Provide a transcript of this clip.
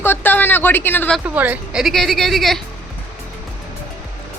করতে হবে না, ঘড়ি কিনে দেবো একটু পরে। এদিকে এদিকে এদিকে।